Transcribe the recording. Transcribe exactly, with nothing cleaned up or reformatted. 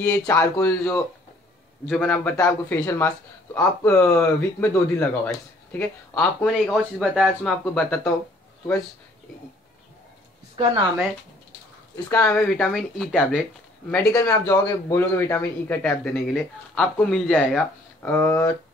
ये चारकोल जो जो मैंने आपको बताया आपको फेशियल मास्क, तो आप वीक में दो दिन लगाओ गाइस, ठीक है। आपको मैंने एक और चीज़ बताया, तो मैं आपको बताता हूँ। तो गाइस इसका नाम है इसका नाम है vitamin E tablet. Medical में आप जाओगे, बोलोगे विटामिन ई का टैब देने के लिए, आपको मिल जाएगा।